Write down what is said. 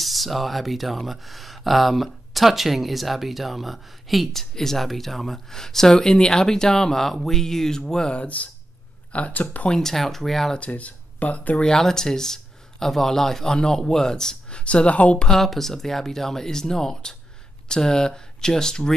Are Abhidharma. Touching is Abhidharma. Heat is Abhidharma. So in the Abhidharma, we use words to point out realities, but the realities of our life are not words. So the whole purpose of the Abhidharma is not to just